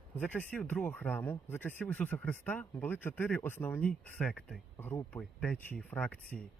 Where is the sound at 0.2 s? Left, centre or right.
Left.